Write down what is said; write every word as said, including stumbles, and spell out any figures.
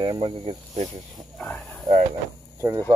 I'm gonna get some pictures. All right, let me turn this off.